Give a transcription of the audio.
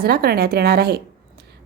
करण्यात येणार आहे.